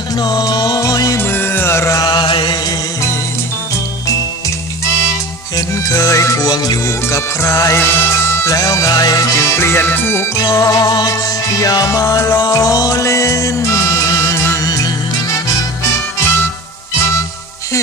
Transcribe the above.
น้อยเมื่อไร เห็นเคยควงอยู่กับใคร แล้วไงจึงเปลี่ยนคู่คลออย่ามาล้อเล่น